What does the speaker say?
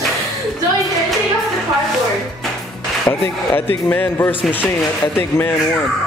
Joey, can you take off the cardboard? I think man versus machine. I think man won.